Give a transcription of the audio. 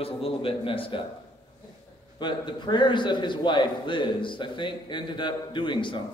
Was a little bit messed up. But the prayers of his wife, Liz, I think, ended up doing something.